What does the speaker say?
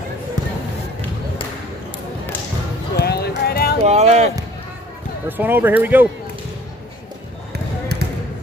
All right, Al, First one over, here we go.